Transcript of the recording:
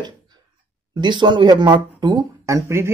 This one we have marked 2 and previous.